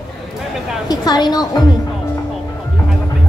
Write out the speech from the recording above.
ฮิคาริโนะอุมิ